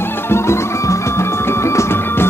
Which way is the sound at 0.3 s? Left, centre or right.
Left.